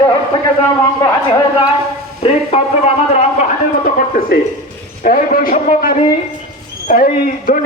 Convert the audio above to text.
দেহ থেকে যেমন অঙ্গহানি হয়ে যায়, ঠিক তদ্রূপ আমাদের অঙ্গহানির মতো করতেছে এই বৈষম্যকারী এই।